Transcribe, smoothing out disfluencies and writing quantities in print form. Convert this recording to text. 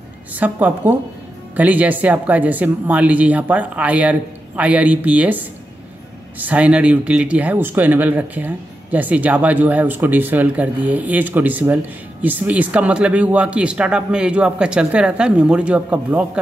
सबको आपको खाली जैसे आपका, जैसे मान लीजिए यहाँ पर IREPS signer utility है उसको एनेबल रखे हैं। जैसे जावा जो है उसको डिसेबल कर दिए, एज को डिसेबल। इसमें इसका मतलब ये हुआ कि स्टार्टअप में ये जो आपका चलते रहता है, मेमोरी जो आपका ब्लॉक।